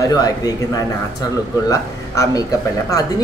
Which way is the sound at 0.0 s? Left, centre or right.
Centre.